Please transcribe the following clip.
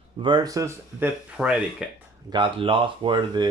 Versus the predicate. Got lost where the